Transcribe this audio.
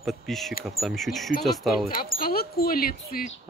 Подписчиков, там еще чуть-чуть осталось. А в колоколицы.